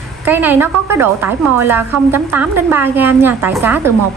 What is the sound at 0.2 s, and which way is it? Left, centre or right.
A woman's voice, centre.